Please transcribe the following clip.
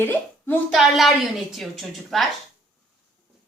Muhtarlar yönetiyor çocuklar.